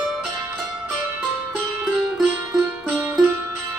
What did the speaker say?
(no speech)